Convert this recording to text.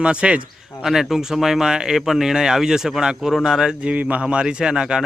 છે જ અને ટૂંક સમયમાં એ પણ નિર્ણય આવી જશે, પણ આ કોરોના જેવી મહામારી છે એના કારણે.